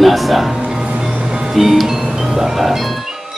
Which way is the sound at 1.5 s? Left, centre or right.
Centre.